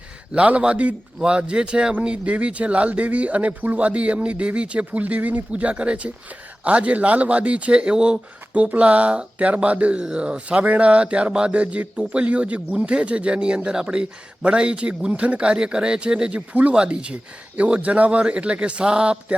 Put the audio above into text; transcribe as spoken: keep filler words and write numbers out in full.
લાલવાદી વા- જે છે એમની દેવી છે લાલ દેવી અને ફૂલવાદી એમની દેવી છે ફૂલદેવીની પૂજા કરે છે. આ જે લાલવાદી છે એવો ટોપલા, ત્યારબાદ અ, સાવેણા, ત્યારબાદ જે ટોપલીઓ જે ગૂંથે છે, જેની અંદર આપણે બનાવીએ છીએ, ગૂંથન કાર્ય કરે છે. અને જે ફૂલવાદી છે એવો જનાવર એટલે કે સાપ.